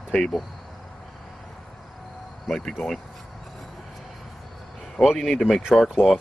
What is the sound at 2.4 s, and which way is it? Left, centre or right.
Speech, centre.